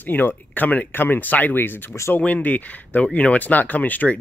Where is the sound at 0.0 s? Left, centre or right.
Left.